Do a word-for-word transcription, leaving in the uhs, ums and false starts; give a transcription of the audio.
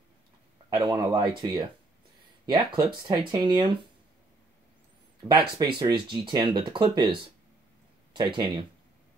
I don't want to lie to you. Yeah, clip's titanium. Backspacer is G ten, but the clip is titanium.